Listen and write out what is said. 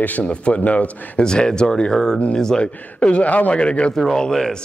The footnotes, his head's already hurting. He's like, how am I going to go through all this?